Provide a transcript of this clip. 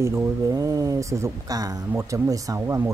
Thì đối với sử dụng cả 1.16 và.